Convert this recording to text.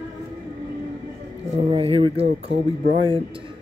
All right, here we go. Kobe Bryant.